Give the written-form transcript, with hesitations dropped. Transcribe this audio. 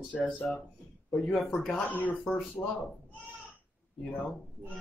Says, but you have forgotten your first love. You know?